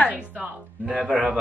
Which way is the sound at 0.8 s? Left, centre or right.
Centre.